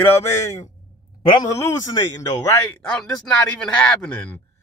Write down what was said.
You know what I mean? But I'm hallucinating though, right? This not even happening.